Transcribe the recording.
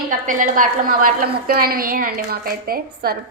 ఇంకా పిల్లల బట్టలు, మా బట్టలు ముఖ్యమైనవి ఏనండి మాకైతే. సరుపు.